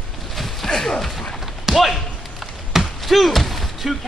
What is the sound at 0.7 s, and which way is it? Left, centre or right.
Dog, centre.